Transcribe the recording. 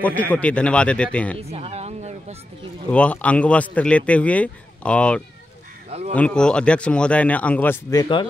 कोटि कोटि धन्यवाद देते हैं। वह अंगवस्त्र लेते हुए और उनको अध्यक्ष महोदय ने अंगवस्त्र देकर।